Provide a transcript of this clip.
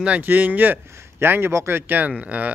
Bundan keyingi yangi boqayotgan.